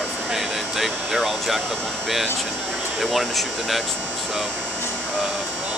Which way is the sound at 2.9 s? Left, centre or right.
Centre.